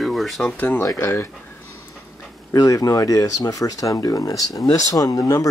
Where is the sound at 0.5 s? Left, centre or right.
Left.